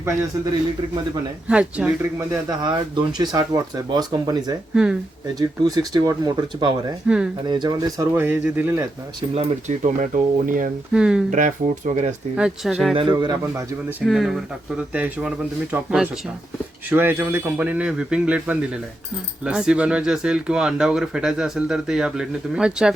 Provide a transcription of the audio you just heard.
पाहिजे असेल तर इलेक्ट्रिक मध्ये पण आहे. इलेक्ट्रिक मध्ये आता हा 260 वॉटचा आहे, बॉस कंपनीचा आहे. याची 260 वॉट मोटरची पॉवर आहे. आणि याच्यामध्ये सर्व हे जे दिलेले आहेत ना, शिमला मिरची, tomato, onion, dry fruits वगैरे असतील, शेंगदाणे वगैरे, आपण भाजीमध्ये शेंगदाणे वगैरे टाकतो, तर त्या हिशोबाने पण तुम्ही चॉप करू शकता. शिवाय याच्यामध्ये कंपनीने व्हिपिंग ब्लेड पण दिलेला आहे. लस्सी बनवायची असेल किंवा अंडा वगैरे फेटायचा असेल तर ते या ब्लेडने तुम्ही.